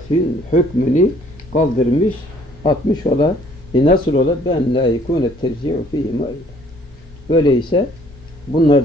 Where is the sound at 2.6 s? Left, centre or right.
Centre.